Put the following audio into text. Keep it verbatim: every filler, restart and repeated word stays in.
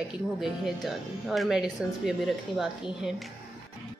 Packing हो गई है डन, और मेडिसिन्स भी अभी रखनी बाकी हैं।